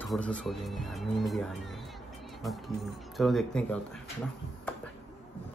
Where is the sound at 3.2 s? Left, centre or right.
Centre.